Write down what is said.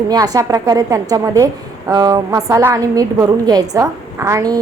तुम्ही अशा प्रकारे त्यांच्यामध्ये मसाला आणि मीठ भरून घ्यायचं आणि.